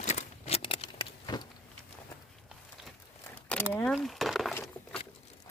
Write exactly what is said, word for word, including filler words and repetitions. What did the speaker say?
En.